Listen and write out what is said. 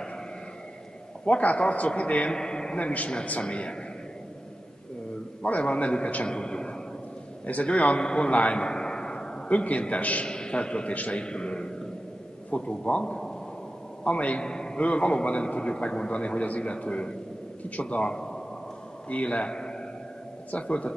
A plakátarcok idén nem ismert személyek. Valójában a nevüket sem tudjuk. Ez egy olyan online önkéntes feltöltésre épülő fotóbank, amelyikből valóban nem tudjuk megmondani, hogy az illető kicsoda, éle. Egyszer föltettük.